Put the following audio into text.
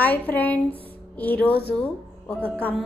Hi friends, ఈరోజు ఒక.